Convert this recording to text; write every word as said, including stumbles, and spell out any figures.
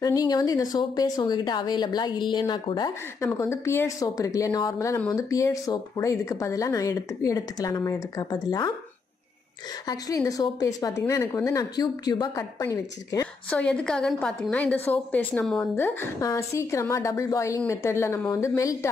நீங்கள் வந்து இந்த சோப் பேஸ்ட் உங்ககிட்ட அவைலபிளாக இல்லைன்னா கூட நமக்கு வந்து பியர் சோப் இருக்கு இல்லையா, நார்மலாக நம்ம வந்து பியர் சோப் கூட இதுக்கு பதிலாக நான் எடுத்து எடுத்துக்கலாம் நம்ம இதுக்கு பதிலாக. ஆக்சுவலி இந்த சோப் பேஸ்ட் பார்த்தீங்கன்னா எனக்கு வந்து நான் க்யூப் க்யூபாக கட் பண்ணி வச்சுருக்கேன். ஸோ எதுக்காகன்னு பார்த்தீங்கன்னா இந்த சோப் பேஸ்ட் நம்ம வந்து சீக்கிரமாக டபுள் பாயிலிங் மெத்தடில் நம்ம வந்து மெல்ட்.